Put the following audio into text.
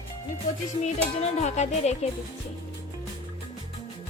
আমি 25 মিনিটের জন্য ঢাকা দিয়ে রেখে দিচ্ছি।